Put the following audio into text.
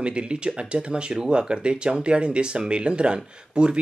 नमीं दिल्ली च अज्जै थमां शुरू होआ करदे च'ऊं ध्याड़ें दे सम्मेलन दौरान पूर्वी।